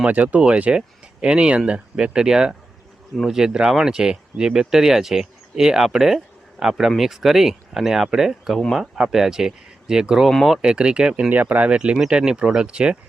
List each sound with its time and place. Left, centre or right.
0.0 s speech: right
10.2 s speech: centre
10.6 s speech: centre
11.3 s speech: right